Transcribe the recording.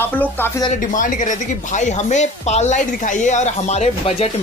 आप लोग काफ़ी ज़्यादा डिमांड कर रहे थे कि भाई हमें पाल लाइट दिखाइए और हमारे बजट।